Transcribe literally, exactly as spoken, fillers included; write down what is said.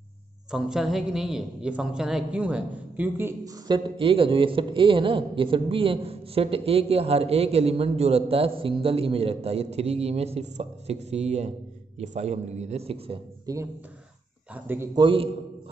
Function है कि नहीं है? ये फंक्शन है। क्यों है? क्योंकि सेट ए का जो ये सेट ए है ना, ये सेट बी है, सेट ए के हर एक एलिमेंट जो रहता है सिंगल इमेज रहता है। ये थ्री की इमेज सिर्फ सिक्स ही है, ये फाइव हम लिख दिए थे, सिक्स है, ठीक है। देखिए कोई।